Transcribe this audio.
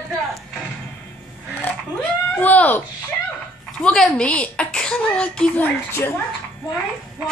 Whoa! Look at me. I kind of like even just. What? Why?